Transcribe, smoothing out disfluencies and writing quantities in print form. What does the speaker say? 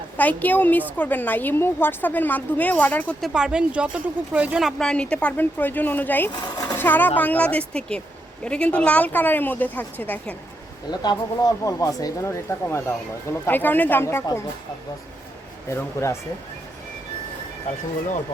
তাই কেউ মিস করবেন না। ইমো হোয়াটসঅ্যাপের মাধ্যমে অর্ডার করতে পারবেন, যতটুকু প্রয়োজন আপনারা নিতে পারবেন প্রয়োজন অনুযায়ী সারা বাংলাদেশ থেকে। এটা কিন্তু লাল কালারের মধ্যে থাকছে, দেখেন। এগুলো কাপড়গুলো অল্প অল্প আছে, এই জন্য রেটটা কমায় দেওয়া হলো। এগুলো এই কারণে দামটা কম। 5 গজ, 7 গজ এরকম করে আছে। কালেকশনগুলো অল্প।